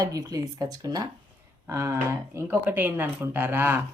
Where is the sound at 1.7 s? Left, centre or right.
Right.